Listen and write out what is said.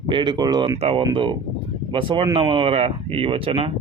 ಬೇಡಿಕೊಳ್ಳುವಂಥ ಒಂದು ಬಸವಣ್ಣನವರ ಈ ವಚನ.